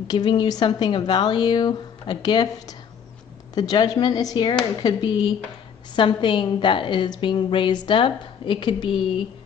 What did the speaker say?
giving you something of value, a gift. The Judgment is here. It could be something that is being raised up. It could be